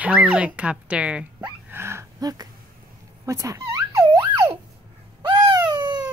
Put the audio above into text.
Helicopter. Look. What's that?